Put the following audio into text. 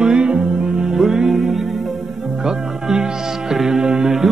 Были, как искренне.